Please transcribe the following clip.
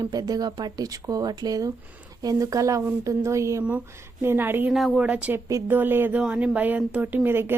పెద్దగా పట్టించుకోవట్లేదు. ఎందుకలా ఉంటుందో ఏమో, నేను అడిగినా కూడా చెప్పిద్దో లేదో అని భయంతో మీ దగ్గర.